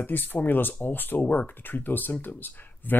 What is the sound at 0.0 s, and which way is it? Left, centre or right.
Speech, left.